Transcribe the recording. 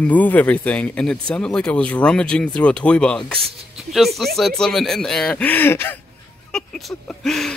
Move everything, and it sounded like I was rummaging through a toy box just to set something in there.